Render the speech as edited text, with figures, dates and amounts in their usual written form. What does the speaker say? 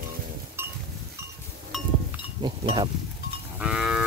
นี่นะครับ